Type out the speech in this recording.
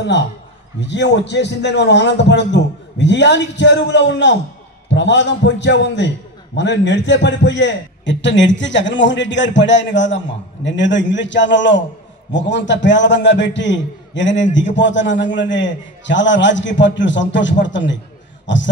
విజయం వచ్చేసిందని మనం ఆనందపడద్దు. విజయానికి చేరువలో ఉన్నాం, ప్రమాదం పొంచే ఉంది. మనం నెడితే పడిపోయే, ఇట్ట నెడితే జగన్మోహన్ రెడ్డి గారు పడే ఆయన కాదమ్మా. నిన్నేదో ఇంగ్లీష్ ఛానల్లో ముఖమంతా పేలవంగా పెట్టి ఇక నేను దిగిపోతాను అనగానే చాలా రాజకీయ పార్టీలు సంతోషపడుతున్నాయి. అస్సలు.